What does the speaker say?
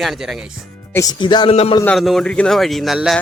കാണിച്ചു തരാം ഗൈസ്. ഇതാണ് നമ്മൾ നടന്നുകൊണ്ടിരിക്കുന്ന വഴി. നല്ല